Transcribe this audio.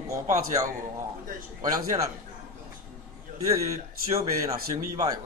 500只有无吼？有当时若，你彼个小卖若生理歹。